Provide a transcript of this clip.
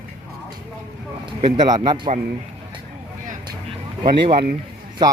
เป็นตลาดนัดวันนี้วันเสาร์